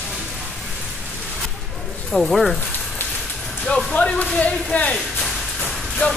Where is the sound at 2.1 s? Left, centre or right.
Centre.